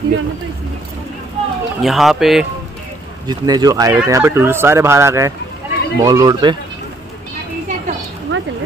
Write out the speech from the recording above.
यहाँ पे जितने जो आए हुए थे यहाँ पे टूरिस्ट सारे बाहर आ गए मॉल रोड पे।